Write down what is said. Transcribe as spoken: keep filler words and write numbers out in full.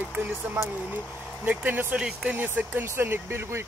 Iqiniso emangeni, neqiniso liyiqiniso, eqinisweni kubili.